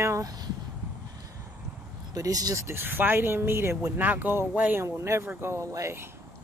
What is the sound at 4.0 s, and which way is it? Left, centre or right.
Speech, right.